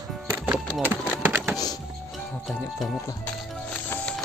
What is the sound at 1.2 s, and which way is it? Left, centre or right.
Typing, right.